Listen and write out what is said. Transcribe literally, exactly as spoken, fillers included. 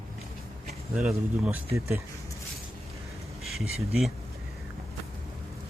Зараз буду мастити ще сюди.